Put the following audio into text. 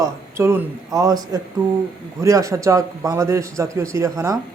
চলুন আজ একটু ঘুরে আসা যাক বাংলাদেশ জাতীয় চিড়িয়াখানা।